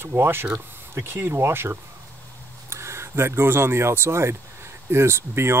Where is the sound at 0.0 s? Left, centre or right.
Right.